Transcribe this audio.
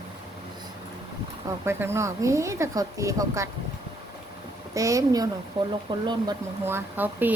ออกไปข้างนอกมีแต่เขาตีเขากัด เต็มอยู่หนคนลกคนล้นเบิดหมองหัว เขาปี